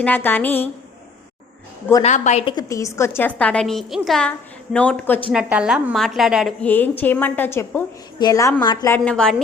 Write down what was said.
కానీ గుణ బయటకు తీసుకొచ్చేస్తాడని ఇంకా నోటుకొచ్చినట్టల్లా మాట్లాడాడు. ఏం చేయమంటావు చెప్పు, ఎలా మాట్లాడిన వాడిని.